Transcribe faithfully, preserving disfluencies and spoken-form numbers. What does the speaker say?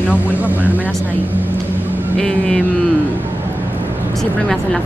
No vuelvo a ponérmelas ahí. Eh, siempre me hacen la